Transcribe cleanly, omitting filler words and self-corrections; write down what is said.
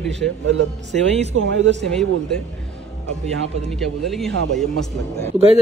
Dish है, मतलब सेवई, इसको हमारे उधर सेवई बोलते हैं, अब यहाँ पता नहीं क्या बोलते हैं, लेकिन हाँ भाई ये मस्त लगता है। तो गाइस।